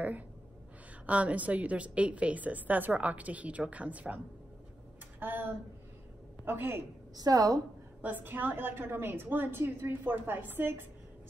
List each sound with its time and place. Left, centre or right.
1.0 s a woman's voice: centre
5.2 s a woman's voice: right
7.2 s a woman's voice: right
8.0 s a woman's voice: right